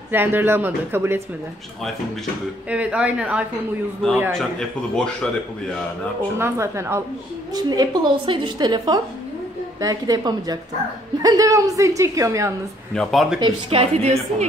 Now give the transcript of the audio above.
Renderlamadı, kabul etmedi. İşte iPhone gıcıklığı. Evet, aynen, iPhone uyuzluğu Ne yapacaksın? Yani. Apple'ı boş ver Apple'ı ya. Ne yapacaksın? Ondan zaten al. Şimdi Apple olsaydı şu telefon belki de yapamayacaktım. Ben devamlı seni çekiyorum yalnız. Yapardık Hep şikayet ediyorsun ya.